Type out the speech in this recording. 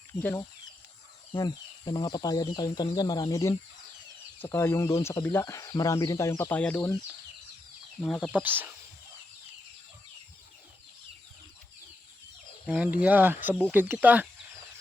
Diyan oh. Yan, may mga papaya din tayong tanim dyan, marami din. Saka yung doon sa kabila, marami din tayong papaya doon, mga kapaps. And yeah, sa bukid kita.